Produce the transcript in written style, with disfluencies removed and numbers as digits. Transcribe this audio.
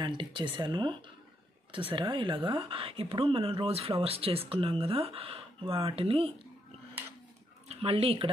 అంటించేసాను. చూసారా ఇలాగా. ఇప్పుడు మనం రోజ్ ఫ్లవర్స్ చేసుకున్నాం కదా, వాటిని మళ్ళీ ఇక్కడ.